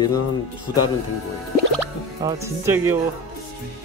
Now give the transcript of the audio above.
얘는 한 2달은 된 거예요. 아, 진짜 귀여워.